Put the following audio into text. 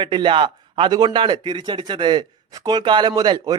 ില്ല. അതുകൊണ്ടാണ് തിരിച്ചടിച്ചത്. സ്കൂൾ കാലം മുതൽ.